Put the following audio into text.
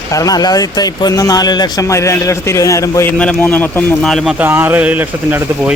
കാരണം അല്ലാതെ ഇപ്പോൾ ഇന്ന് 4 ലക്ഷം, 2,20,000 പോയി. ഇന്നലെ 3, മൊത്തം 4, മൊത്തം 6-7 ലക്ഷത്തിന്റെ അടുത്ത് പോയി.